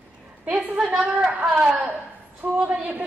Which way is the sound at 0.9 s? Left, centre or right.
Centre.